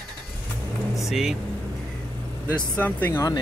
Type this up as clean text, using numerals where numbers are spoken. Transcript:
See, there's something on